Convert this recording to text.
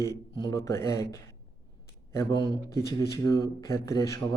মূলত এক এবং কিছু কিছু ক্ষেত্রে সবাই।